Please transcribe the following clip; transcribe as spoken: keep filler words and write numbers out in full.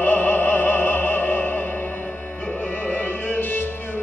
Că ești.